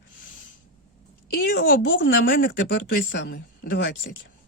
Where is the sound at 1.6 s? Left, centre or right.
Left.